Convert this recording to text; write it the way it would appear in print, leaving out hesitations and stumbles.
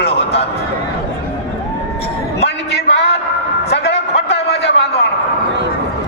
होतात. मन की बात सगळं खोटं आहे माझ्या बांधवांनो.